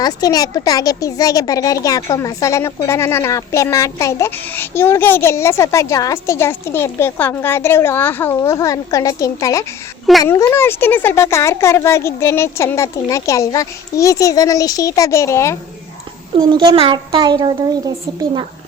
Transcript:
ಜಾಸ್ತಿನೇ ಹಾಕ್ಬಿಟ್ಟು ಹಾಗೆ ಪಿಜ್ಜಾಗೆ ಬರ್ಗರ್ಗೆ ಹಾಕೋ ಮಸಾಲನೂ ಕೂಡ ನಾನು ಅಪ್ಲೈ ಮಾಡ್ತಾಯಿದ್ದೆ. ಇವಳಿಗೆ ಇದೆಲ್ಲ ಸ್ವಲ್ಪ ಜಾಸ್ತಿ ಜಾಸ್ತಿನೇ ಇರಬೇಕು, ಹಂಗಾದ್ರೆ ಇವಳು ಆಹಾ ಓಹೋ ಅಂದ್ಕೊಂಡು ತಿಂತಾಳೆ. ನನಗೂ ಅಷ್ಟೇ, ಸ್ವಲ್ಪ ಖಾರ ಖಾರವಾಗಿದ್ರೇ ಚಂದ ತಿನ್ನೋಕ್ಕೆ ಅಲ್ವಾ? ಈ ಸೀಸನಲ್ಲಿ ಶೀತ ಬೇರೆ. ನಿನಗೆ ಮಾಡ್ತಾ ಇರೋದು ಈ ರೆಸಿಪಿನ.